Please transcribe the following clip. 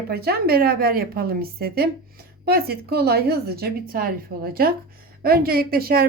Yapacağım. Beraber yapalım istedim. Basit, kolay, hızlıca bir tarif olacak. Öncelikle şerbet.